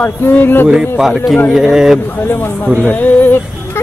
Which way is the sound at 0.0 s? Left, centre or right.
Left.